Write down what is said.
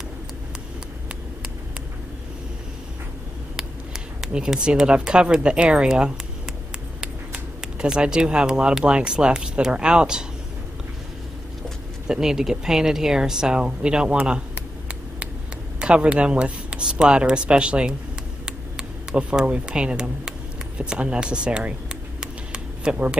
You can see that I've covered the area because I do have a lot of blanks left that are out that need to get painted here, so we don't want to cover them with splatter, especially before we've painted them, if it's unnecessary. If it were